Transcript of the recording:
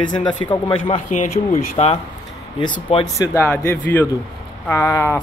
Ainda fica algumas marquinhas de luz, tá? Isso pode se dar devido à